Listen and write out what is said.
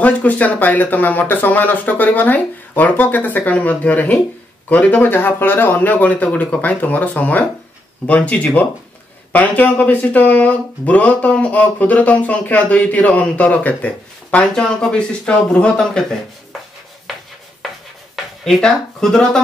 ସହଜ କ୍ୱେଶ୍ଚନ ପାଇଲେ ତମେ ମୋଟେ ସମୟ ନଷ୍ଟ କରିବ ନାହିଁ, ଅଳ୍ପ କେତେ ସେକେଣ୍ଡ ମଧ୍ୟରେ ହିଁ କରିଦେବ, ଯାହାଫଳରେ ଅନ୍ୟ ଗଣିତ ଗୁଡ଼ିକ ପାଇଁ ତୁମର ସମୟ ବଞ୍ଚିଯିବ। 5 ଅଙ୍କ ବିଶିଷ୍ଟ ବୃହତ୍ତମ ଓ କ୍ଷୁଦ୍ରତମ ସଂଖ୍ୟା ଦୁଇଟିର ଅନ୍ତର କେତେ? 5 ଅଙ୍କ ବିଶିଷ୍ଟ ବୃହତ୍ତମ କେତେ? ଏଇଟା କ୍ଷୁଦ୍ରତମ।